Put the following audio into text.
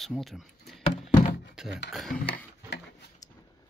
Смотрим. Так.